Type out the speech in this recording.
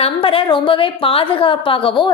நம்பரை ரொம்பவே பாதுகாப்பாகவும்